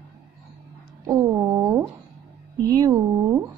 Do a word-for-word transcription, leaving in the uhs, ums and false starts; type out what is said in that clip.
O U.